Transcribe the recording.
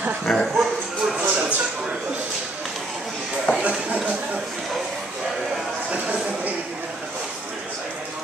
All right.